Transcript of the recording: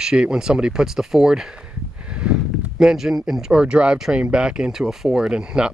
When somebody puts the Ford engine or drivetrain back into a Ford and not